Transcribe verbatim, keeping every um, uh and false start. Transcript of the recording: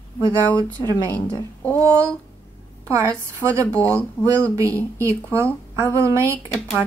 without remainder. All parts for the ball will be equal. I will make a pattern.